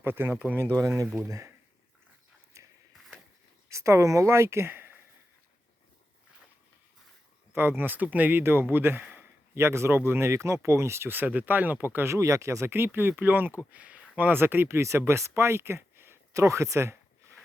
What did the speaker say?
Капати на помідори не буде. Ставимо лайки. Та наступне відео буде, як зроблене вікно, повністю все детально покажу, як я закріплюю пленку. Вона закріплюється без пайки. Трохи це.